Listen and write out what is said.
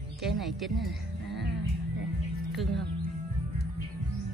Trái này chín rồi nè. Đó, cưng không?